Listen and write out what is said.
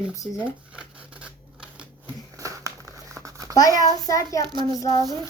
Size. Bayağı sert yapmanız lazım.